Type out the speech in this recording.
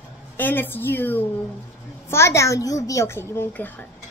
And if you fall down, you'll be okay. You won't get hurt.